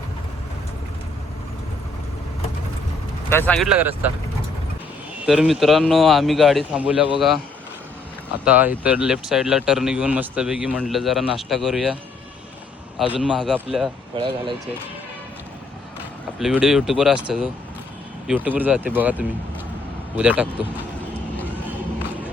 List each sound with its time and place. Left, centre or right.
3.2 s speech: centre
5.2 s speech: centre
8.4 s speech: centre
13.0 s speech: centre
14.1 s speech: centre
16.4 s speech: centre